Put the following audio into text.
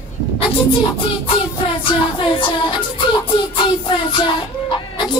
Anti-T-T-T fragile, fragile. Anti-T-T-T fragile.